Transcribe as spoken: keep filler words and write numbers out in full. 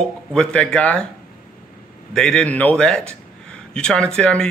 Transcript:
With that guy? They didn't know that? You trying to tell me?